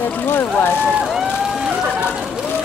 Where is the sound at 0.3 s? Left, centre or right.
Left.